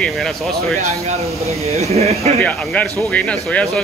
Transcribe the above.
मेरा सॉस। अंगार उतरेंगे। अभी अंगार सो गई ना, सोया सॉस।